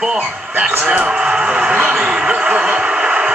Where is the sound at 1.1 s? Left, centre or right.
Centre.